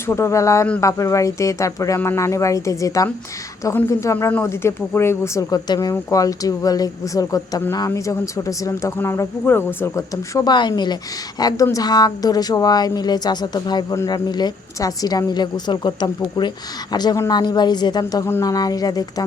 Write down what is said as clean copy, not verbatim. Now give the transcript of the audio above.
ছোটোবেলায় বাপের বাড়িতে, তারপরে আমার নানি বাড়িতে যেতাম, তখন কিন্তু আমরা নদীতে পুকুরে গোসল করতাম এবং কল টিউবওয়েলে গোসল করতাম না। আমি যখন ছোটো ছিলাম তখন আমরা পুকুরে গোসল করতাম সবাই মিলে, একদম ঝাঁক ধরে সবাই মিলে, চাচাতো ভাই বোনরা মিলে, চাচিরা মিলে গোসল করতাম পুকুরে। আর যখন নানি বাড়ি যেতাম তখন নানিরা দেখতাম।